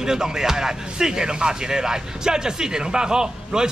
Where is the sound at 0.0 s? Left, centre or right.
Centre.